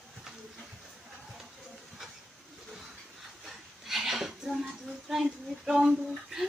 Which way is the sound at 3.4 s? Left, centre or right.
Centre.